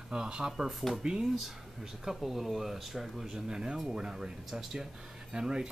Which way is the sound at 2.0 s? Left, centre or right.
Centre.